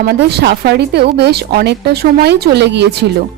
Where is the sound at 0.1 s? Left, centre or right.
Right.